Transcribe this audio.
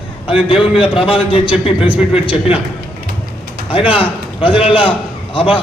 అని దేవుని మీద ప్రమాణం చేసి చెప్పి ప్రెస్ మీట్ పెట్టి చెప్పిన. అయినా ప్రజలల్లో.